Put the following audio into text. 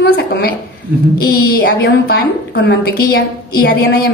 Fuimos a comer y había un pan con mantequilla y a Diana y a